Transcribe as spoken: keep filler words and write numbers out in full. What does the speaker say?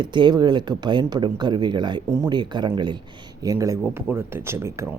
தேவைகளுக்கு பயன்படும் கருவிகளாய் உம்முடைய கரங்களில் எங்களை ஒப்பு கொடுத்து ஜெபிக்கிறோம்.